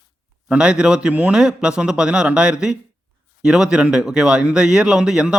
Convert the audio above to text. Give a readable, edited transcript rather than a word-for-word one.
2023 plus வந்து பார்த்தீங்கன்னா 2022, ஓகேவா? இந்த இயரில் வந்து எந்த